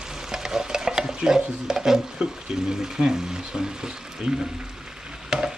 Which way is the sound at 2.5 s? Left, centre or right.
Centre.